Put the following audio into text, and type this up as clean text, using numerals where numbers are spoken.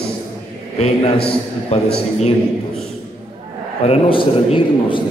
Penas y padecimientos, para no servirnos de